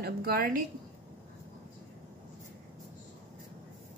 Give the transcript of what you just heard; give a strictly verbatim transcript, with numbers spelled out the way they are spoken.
Of garlic.